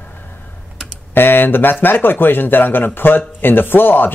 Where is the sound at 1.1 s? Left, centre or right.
Left.